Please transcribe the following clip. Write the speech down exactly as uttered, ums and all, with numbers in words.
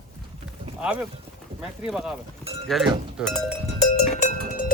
Abi metreye bak abi. Geliyor. Dur.